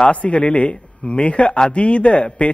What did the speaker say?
ராசிகளிலே மிக அதீத.